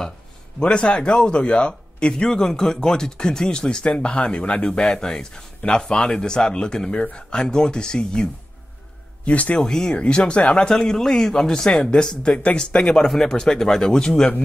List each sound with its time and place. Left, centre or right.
0.6 s speech: centre
9.2 s speech: left
9.6 s speech: centre
10.7 s speech: centre